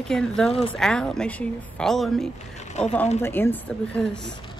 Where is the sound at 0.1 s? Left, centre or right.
Centre.